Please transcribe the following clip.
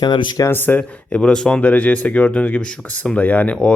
Kenar üçgense burası 10 derece ise gördüğünüz gibi şu kısımda yani o.